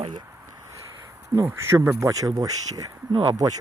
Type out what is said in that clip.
Ну, що ми бачимо ще? Ну, а бачимо.